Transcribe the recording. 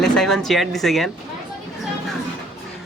Saiman chair দিছে কেন?